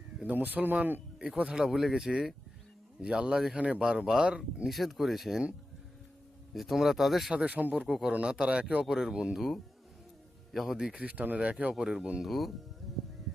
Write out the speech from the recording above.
কিন্তু মুসলমান এই কথাটা ভুলে গেছে যে আল্লাহ যেখানে বারবার নিষেধ করেছেন যে তোমরা তাদের সাথে সম্পর্ক করো না, তারা একে অপরের বন্ধু, ইহুদি খ্রিস্টানের একে অপরের বন্ধু।